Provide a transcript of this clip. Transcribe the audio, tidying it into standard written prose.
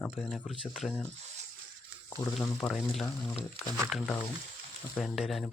അപ്പോൾ ഇതിനെക്കുറിച്ച് അത്ര ഞാൻ കൂടുതലൊന്നും പറയുന്നില്ല, നിങ്ങൾ കണ്ടിട്ടുണ്ടാവും. അപ്പോൾ എന്റെ ഒരു